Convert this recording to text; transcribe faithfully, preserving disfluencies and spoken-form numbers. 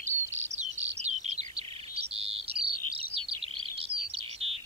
(no speech)